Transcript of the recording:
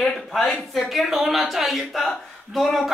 5 second होना चाहिए था दोनों का।